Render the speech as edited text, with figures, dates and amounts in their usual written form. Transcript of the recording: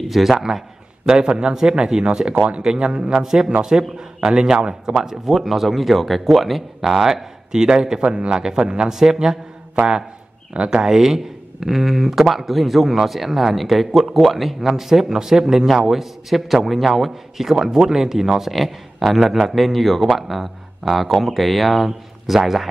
Dưới dạng này. Đây, phần ngăn xếp này thì nó sẽ có những cái ngăn xếp nó xếp lên nhau này, các bạn sẽ vuốt nó giống như kiểu cái cuộn ấy. Đấy, thì đây cái phần là cái phần ngăn xếp nhá. Và các bạn cứ hình dung nó sẽ là những cái cuộn cuộn ấy, ngăn xếp nó xếp lên nhau ấy, xếp chồng lên nhau ấy. Khi các bạn vuốt lên thì nó sẽ lật lật lên như kiểu các bạn có một cái dài dài.